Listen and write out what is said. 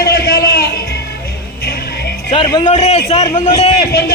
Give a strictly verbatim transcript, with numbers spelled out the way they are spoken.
ಕಾಲ ಸರ್, ಬಂದ್ ನೋಡ್ರಿ ಸರ್, ಬಂದ್ ನೋಡಿ. ಪಂದ್ಯ.